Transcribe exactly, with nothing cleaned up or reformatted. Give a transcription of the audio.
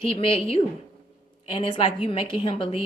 He met you. And it's like you making him believe.